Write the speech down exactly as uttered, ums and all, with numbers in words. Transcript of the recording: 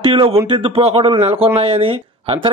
పార్టీలో ఒంటెద్దు పోకడలు నెలకొన్నాయని, అంతర్గత.